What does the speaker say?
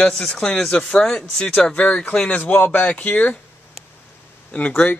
Just as clean as the front. Seats are very clean as well back here. In great